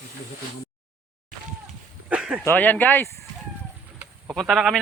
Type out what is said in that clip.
So ayan guys. Pupunta na kami.